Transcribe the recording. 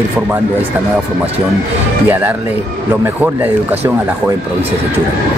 Formando esta nueva formación y a darle lo mejor de la educación a la joven provincia de Sechura.